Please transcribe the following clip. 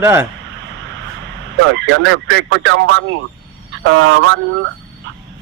เด้อ เออ เขียนเลขประจำวัน วัน